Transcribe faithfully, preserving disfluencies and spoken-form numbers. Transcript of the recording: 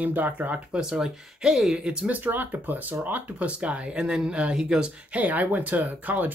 Doctor Octopus. They're like, hey, it's Mister Octopus or Octopus Guy. And then uh, he goes, hey, I went to college.